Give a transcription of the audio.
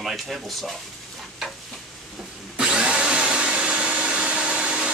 My table saw.